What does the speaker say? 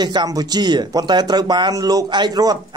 កម្ពុជា ប៉ុន្តែត្រូវបានលោកឯករដ្ឋ